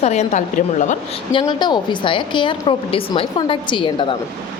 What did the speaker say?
അറിയാൻ താല്പര്യമുള്ളവർ ഞങ്ങളുടെ ഓഫീസായ KR പ്രോപ്പർട്ടീസുമായി കോൺടാക്ട് ചെയ്യേണ്ടതാണ്.